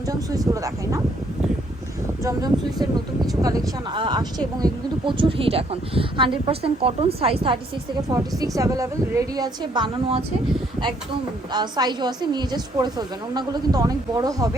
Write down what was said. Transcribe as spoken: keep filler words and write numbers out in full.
জমজম সুইচগুলো দেখাই না। জমজম সুইসের নতুন কিছু কালেকশন আসছে এবং এগুলো কিন্তু প্রচুর হিট এখন। Hundred percent cotton, size thirty six থেকে forty six available, ready আছে, বানানো আছে, একদম সাইজও আছে, নিয়ে জাস্ট করে ফেলবেন। ওড়নাগুলো কিন্তু অনেক বড় হবে।